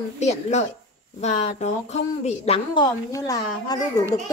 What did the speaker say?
Tiện lợi và nó không bị đắng ngòm như là hoa đu đủ đực.